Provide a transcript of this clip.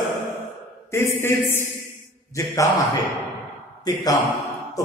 तेच तेच जे काम आहे ते काम तो.